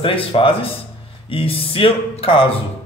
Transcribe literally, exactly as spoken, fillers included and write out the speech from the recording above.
Três fases e, se caso.